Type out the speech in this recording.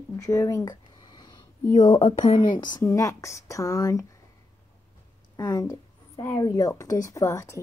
During your opponent's next turn, and Fairy Locopter's 30.